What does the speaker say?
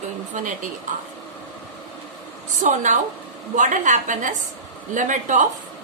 To infinity r. So now what will happen is limit of